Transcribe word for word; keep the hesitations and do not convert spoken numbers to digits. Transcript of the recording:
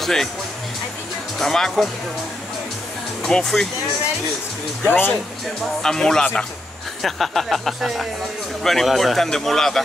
Sí. Tabaco, coffee, rum, and mulata. It's very important, the mulata.